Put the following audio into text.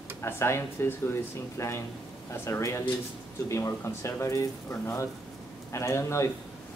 A scientist who is inclined as a realist to be more conservative or not. And I don't know if